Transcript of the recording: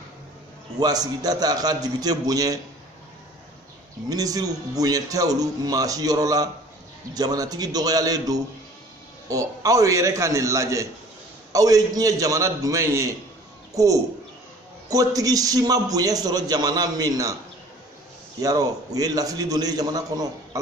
Wa sigida t'a ka dibite bonya, minisiriw bonya tɛ olu maa si yɔrɔ la, jamanatigi dɔgɔyalen don. Ɔ, aw yɛrɛ ka nin lajɛ, aw ye diɲɛ jamana jumɛn ye ko kotigi si ma bonya sɔrɔ jamana min na? Yarɔ, o ye lafili donnen ye jamana kɔnɔ.